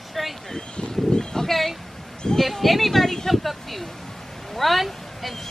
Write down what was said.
Strangers, okay? If anybody comes up to you, run and